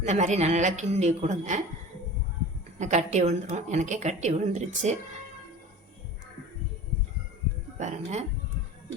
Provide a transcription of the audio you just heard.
இந்த மாதிரி நல்லா கிண்டி கொடுங்க. கட்டி விழுந்துடும். எனக்கே கட்டி விழுந்துருச்சு பாருங்கள்.